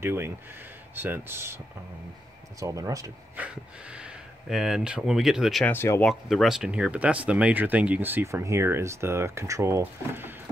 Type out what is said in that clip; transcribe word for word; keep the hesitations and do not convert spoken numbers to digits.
Doing since um, it's all been rusted. And when we get to the chassis, I'll walk the rust in here, but that's the major thing you can see from here is the control.